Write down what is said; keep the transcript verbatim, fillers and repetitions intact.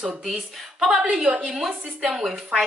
To this, probably your immune system will fight.